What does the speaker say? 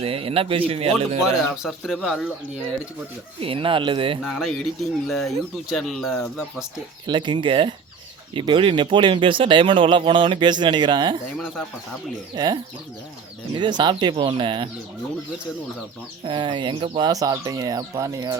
என்ன பேசுறீங்க? போட்டு பாரு, சப்ஸ்கிரைபர் அள்ளும். நீ அடிச்சு பார்த்துக்க. என்ன அல்லுது? நாங்களாம் எடிட்டிங்கில் யூடியூப் சேனலில் அதுதான் ஃபஸ்ட்டு. இல்லை கிங்க, இப்போ எப்படி நெப்போலியன் பேச டைமண்ட் உள்ள போனதோடனே பேசுன்னு நினைக்கிறேன். டைமண்டாக சாப்பிட்டோம், சாப்பிடலையே. ஏ? இருக்குதா? இதே சாப்பிட்டே இப்போ ஒன்று. இல்லையே, மூணு பேர் சேர்ந்து ஒன்று சாப்பிட்டோம். எங்கப்பா சாப்பிட்டீங்க அப்பா நீங்கள்?